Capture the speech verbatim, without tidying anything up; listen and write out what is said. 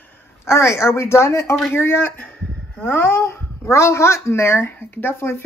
All right, are we done over here yet? Oh, we're all hot in there. I can definitely feel.